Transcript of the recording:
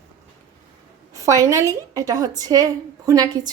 Finally এটা হচ্ছে ভুনা খিচুড়ি।